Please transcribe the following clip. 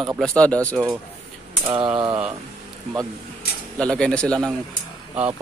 Kaplastada. So maglalagay na sila ng